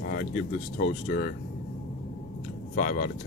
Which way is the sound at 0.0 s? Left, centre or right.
Left.